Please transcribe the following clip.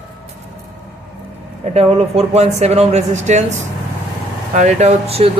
এটা হলো 4.7 ওম রেজিস্ট্যান্স, আর এটা হচ্ছে।